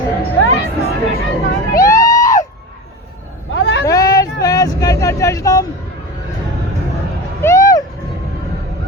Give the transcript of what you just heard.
Friends, ప్లేస్కి అయితే వచ్చేసినాం.